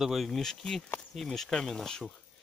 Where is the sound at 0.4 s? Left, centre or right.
Centre.